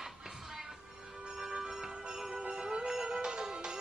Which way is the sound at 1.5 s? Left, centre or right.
Right.